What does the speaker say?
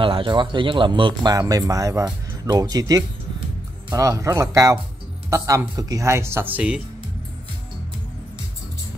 Lại cho các bác, thứ nhất là mượt mà, mềm mại và độ chi tiết nó rất là cao, tách âm cực kỳ hay, sạch sẽ.